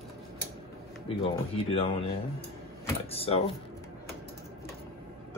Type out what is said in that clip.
We're gonna heat it on in, like so.